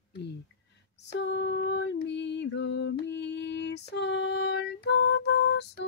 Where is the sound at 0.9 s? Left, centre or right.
Left.